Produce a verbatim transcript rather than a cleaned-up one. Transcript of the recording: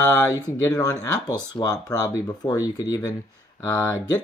Uh, you can get it on AppleSwap probably before you could even uh, get